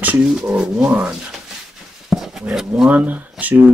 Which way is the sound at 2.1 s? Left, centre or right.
Centre.